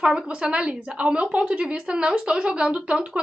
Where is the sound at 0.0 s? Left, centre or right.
Centre.